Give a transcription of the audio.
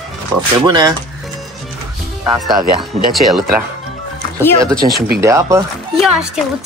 Poftă bună! Asta avea, de aceea lătra. Și o să-i aducem și un pic de apă. Eu am știut.